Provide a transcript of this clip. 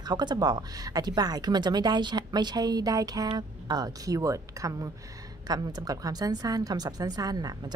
เขาก็จะบอกอธิบาย คือมันจะไม่ใช่ได้แค่keyword คำจำกัดความสั้นๆ คำศัพท์สั้นๆน่ะ มันจะ